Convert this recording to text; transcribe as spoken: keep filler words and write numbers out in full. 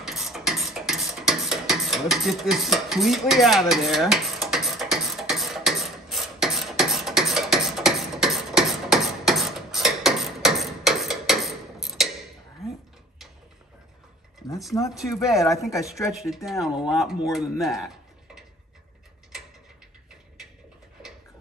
Let's get this completely out of there. All right. And that's not too bad. I think I stretched it down a lot more than that.